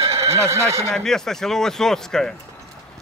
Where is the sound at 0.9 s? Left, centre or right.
Centre.